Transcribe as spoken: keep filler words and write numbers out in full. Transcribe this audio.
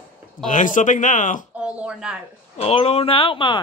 No stopping now. All or now. All or now, man.